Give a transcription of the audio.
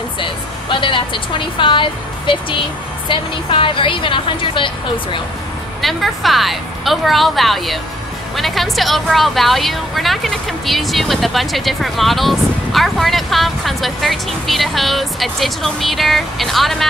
Whether that's a 25, 50, 75, or even 100-foot hose reel. Number 5, overall value. When it comes to overall value, we're not going to confuse you with a bunch of different models. Our Hornet pump comes with 13 feet of hose, a digital meter, an automatic